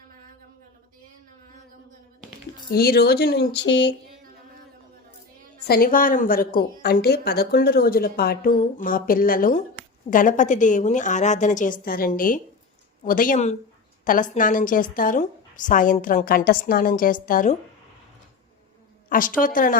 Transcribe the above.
ఈ రోజు నుంచి శనివారం వరకు అంటే 11 రోజుల పాటు మా పిల్లలు గణపతి దేవుని ఆరాధన చేస్తారండి. ఉదయం తలస్నానం చేస్తారు, సాయంత్రం కంఠస్నానం చేస్తారు. అష్టోత్తర.